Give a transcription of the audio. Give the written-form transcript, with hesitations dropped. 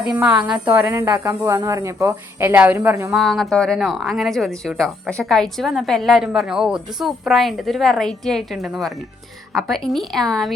ആദ്യം മാങ്ങ തോരൻ ഉണ്ടാക്കാൻ പോവാന്ന് പറഞ്ഞപ്പോൾ എല്ലാവരും പറഞ്ഞു മാങ്ങത്തോരനോ അങ്ങനെ ചോദിച്ചു കേട്ടോ. പക്ഷെ കഴിച്ചു വന്നപ്പോൾ എല്ലാവരും പറഞ്ഞു ഓ ഇത് സൂപ്പറായിട്ടുണ്ട്, ഇതൊരു വെറൈറ്റി ആയിട്ടുണ്ടെന്ന് പറഞ്ഞു. അപ്പോൾ ഇനി.